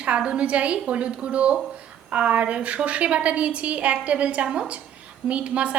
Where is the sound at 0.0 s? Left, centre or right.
Right.